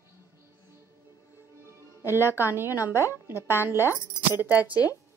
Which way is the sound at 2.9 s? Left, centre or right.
Right.